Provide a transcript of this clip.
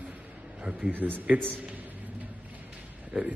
Her pieces. It's